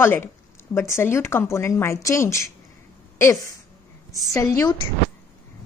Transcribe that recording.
Solid, but solute component might change. If solute